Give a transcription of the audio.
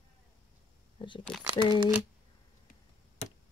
As you can see.